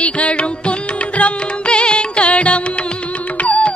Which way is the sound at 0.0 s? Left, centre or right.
Left.